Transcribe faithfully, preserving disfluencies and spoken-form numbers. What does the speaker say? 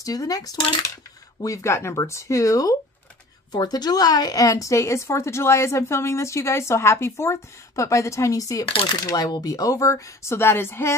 Do the next one. We've got number two, fourth of July, and today is fourth of July as I'm filming this, you guys, so happy fourth. But by the time you see it, fourth of July will be over. So that is